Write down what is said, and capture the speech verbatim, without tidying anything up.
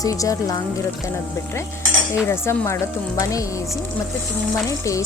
Procedure long ಇರುತ್ತೆ ಅನ್ನೋದು ಬಿಟ್ಟರೆ ಈ ರಸಮ್ ಮಾಡೋದು ತುಂಬಾ ಈಸಿ ಮತ್ತು ತುಂಬಾ ಟೇಸ್ಟ್.